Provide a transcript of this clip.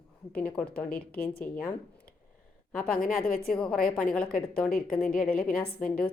പിന്നെ കൊടുത്തോണ്ടിരിക്കുകയും ചെയ്യാം. അപ്പോൾ അങ്ങനെ അത് വെച്ച് കുറേ പണികളൊക്കെ എടുത്തുകൊണ്ടിരിക്കുന്നതിന്റെ ഇടയിൽ പിന്നെ ഹസ്ബൻഡ്.